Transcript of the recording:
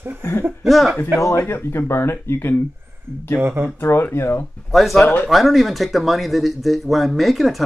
Yeah. If you don't like it, you can burn it. You can throw it, you know. I don't even take the money that when I'm making a ton.